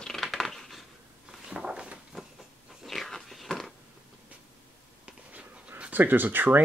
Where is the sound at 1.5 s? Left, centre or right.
Centre.